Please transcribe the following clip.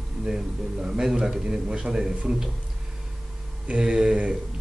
De la médula que tiene hueso de fruto.